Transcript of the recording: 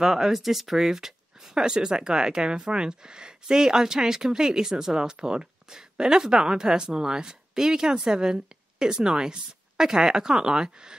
I was disproved. Perhaps it was that guy at Game of Thrones. See, I've changed completely since the last pod. But enough about my personal life. BBCan 7, it's nice. Okay, I can't lie.